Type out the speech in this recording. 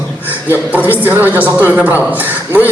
Ні, про 200 гривень я жартую, не брав. Ну і